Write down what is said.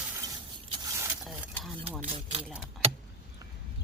เออ ถ่านฮ้อนได้ที่แล้ว